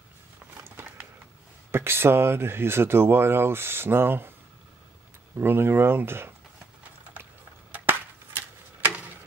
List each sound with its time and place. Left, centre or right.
0.8 s a sound: right
1.7 s speech: right
5.4 s speech: right
7.7 s chop: right